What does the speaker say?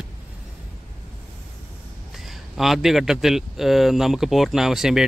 ആദ്യഘട്ടത്തിൽ നമുക്ക് പോർട്ടിന് ആവശ്യം.